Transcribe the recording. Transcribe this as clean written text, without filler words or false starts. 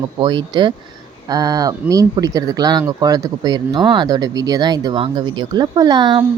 போயிட்டு மீன் பிடிக்கிறதுக்கெலாம் நாங்கள் குளத்துக்கு போயிருந்தோம். அதோட வீடியோ தான் இது. வாங்க வீடியோக்குள்ளே போகலாம்.